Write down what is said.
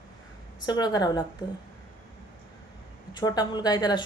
सगळं करावं लागतं. छोटा मुलगा आहे, त्याला.